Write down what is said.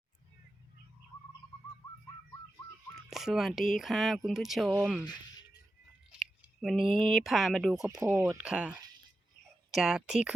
สวัสดีค่ะคุณผู้ชม วันนี้พามาดูข้าวโพดค่ะ จากที่